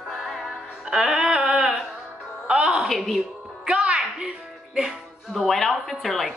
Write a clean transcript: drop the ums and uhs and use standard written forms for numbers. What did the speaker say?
Oh, okay, God! The white outfits are like